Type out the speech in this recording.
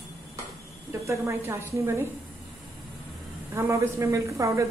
जब तक हमारी चाशनी बने, हम अब इसमें मिल्क पाउडर।